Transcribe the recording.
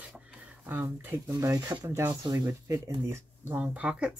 take them, but I cut them down so they would fit in these long pockets.